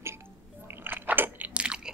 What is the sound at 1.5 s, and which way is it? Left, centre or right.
Chewing, centre.